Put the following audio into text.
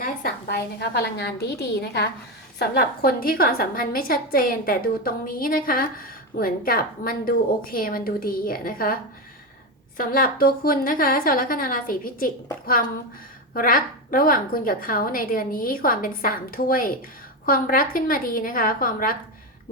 ได้3ใบนะคะ พลังงานดีๆนะคะสำหรับคนที่ความสัมพันธ์ไม่ชัดเจน แต่ดูตรงนี้นะคะ เหมือนกับมันดูโอเคมันดูดีอะนะคะ สำหรับตัวคุณนะคะชาวลัคนาราศีพิจิก ความรักระหว่างคุณกับเขาในเดือนนี้ความเป็น3ถ้วย ความรักขึ้นมาดีนะคะ ความรัก